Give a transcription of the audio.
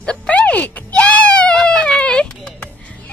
The break! Yay!